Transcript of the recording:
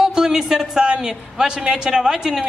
Теплыми сердцами, вашими очаровательными.